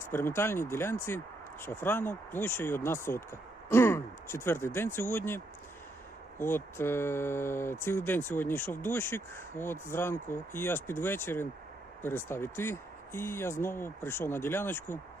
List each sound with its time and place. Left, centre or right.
0.1 s speech: centre
6.4 s speech: centre